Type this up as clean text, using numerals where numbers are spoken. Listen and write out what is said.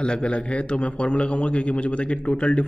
अलग अलग है। तो मैं फॉर्मूला लगाऊंगा क्योंकि मुझे पता है कि टोटल।